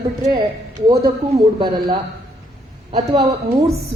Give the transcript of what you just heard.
ಬಿಟ್ರೆ ಓದೋಕ್ಕೂ ಮೂಡ್ ಬರಲ್ಲ ಅಥವಾ ಮೂಡ್.